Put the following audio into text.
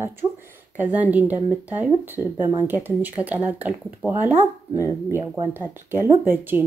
ከዛ እንዲህ እንደምታዩት በማንኪያ ትንሽ ከቀላቀልኩት በኋላ ያው ጓንት አድርጌያለሁ፣ በእጄ።